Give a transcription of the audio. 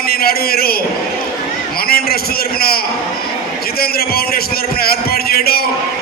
ఈనాడు మీరు మనం ట్రస్ట్ తరఫున, జితేంద్ర ఫౌండేషన్ తరఫున ఏర్పాటు చేయడం.